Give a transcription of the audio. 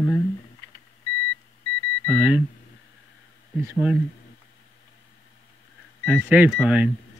Fine. This one. I say fine.